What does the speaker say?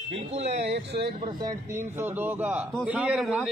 बिल्कुल है, 101% 302 का तो क्लियर।